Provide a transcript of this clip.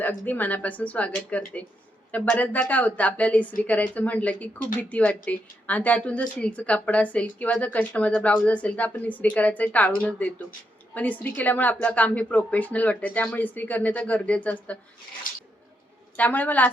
अगदी मनापासून स्वागत करते. तर बऱ्याचदा काय होतं, आपल्याला इस्त्री करायचं म्हटलं की खूप भीती वाटते आणि त्यातून जर सिल्कचं कापड असेल किंवा जर कस्टमरचा ब्लाऊज असेल तर आपण इस्त्री करायचं टाळूनच देतो. पण इस्त्री केल्यामुळे आपलं काम हे प्रोफेशनल वाटतं, त्यामुळे इस्त्री करणे तर गरजेचं असतं. त्यामुळे मला.